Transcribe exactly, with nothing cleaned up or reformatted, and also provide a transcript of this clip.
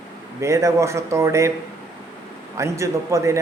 വേദഘോഷത്തോടെ അഞ്ച് മുപ്പതിന്.